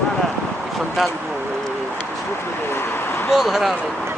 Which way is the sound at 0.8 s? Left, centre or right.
Centre.